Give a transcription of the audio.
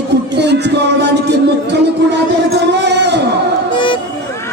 కుట్టించుకోవడానికి ముక్కలు కూడా దొరకవు.